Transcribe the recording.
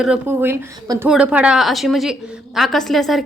रफू होईल, पण थोडंफार अशी म्हणजे आकसल्यासारखी.